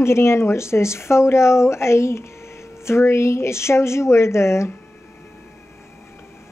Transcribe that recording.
Get in where it says photo A3. It shows you where the